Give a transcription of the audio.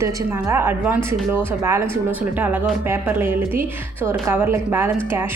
வச்சுருந்தாங்க. அட்வான்ஸ் இவ்வளோ, so balance இவ்வளோ சொல்லிட்டு அழகாக ஒரு பேப்பரில் எழுதி, ஸோ ஒரு கவரில் பேலன்ஸ் கேஷ்.